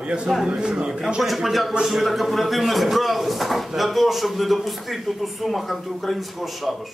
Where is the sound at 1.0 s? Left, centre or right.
Centre.